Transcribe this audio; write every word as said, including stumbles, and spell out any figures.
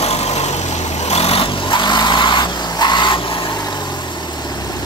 (no speech)